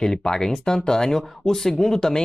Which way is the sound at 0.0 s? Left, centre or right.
Centre.